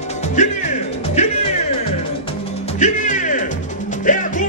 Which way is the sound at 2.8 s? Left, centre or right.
Left.